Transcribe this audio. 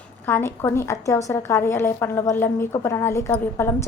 కానీ కొన్ని అత్యవసర కార్యాలయ పనుల వల్ల మీకు ప్రణాళిక విఫలం.